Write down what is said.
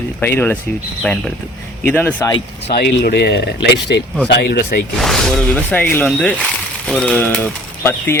பயிர் வளர்ச்சி பயன்படுத்துது. இதுதான் அந்த சாயிலுடைய லைஃப் ஸ்டைல், சாயிலோட சைக்கிள். ஒரு விவசாயிகள் வந்து ஒரு 10.